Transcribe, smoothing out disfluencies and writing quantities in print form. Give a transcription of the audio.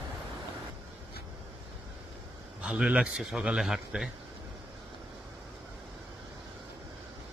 ভালোই লাগছে সকালে হাঁটতে।